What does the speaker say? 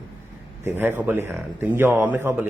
ถึงให้เขาบริหาร ถึงยอมให้เขาบริ